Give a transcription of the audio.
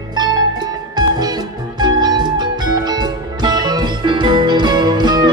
(no speech)